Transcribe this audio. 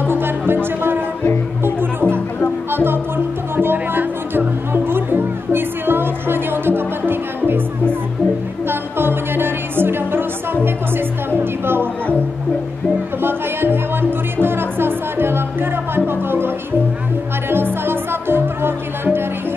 Melakukan pencemaran, pembunuhan, ataupun pengeboman untuk membunuh isi laut hanya untuk kepentingan bisnis, tanpa menyadari sudah merusak ekosistem di bawah laut. Pemakaian hewan gurita raksasa dalam garapan ogoh-ogoh ini adalah salah satu perwakilan dari.